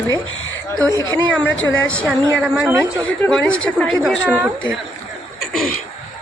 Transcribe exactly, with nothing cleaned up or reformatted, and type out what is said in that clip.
তো এখানেই আমরা চলে আসি, আমি আর আমার মেয়ে গণেশ ঠাকুরকে দর্শন করতে।